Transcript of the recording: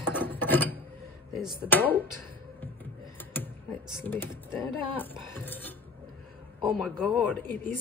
There's the bolt. Let's lift that up. Oh my God, it is